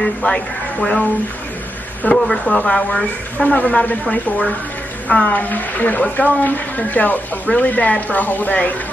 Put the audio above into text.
Like 12, a little over 12 hours. Some of them might have been 24. And then it was gone and felt really bad for a whole day.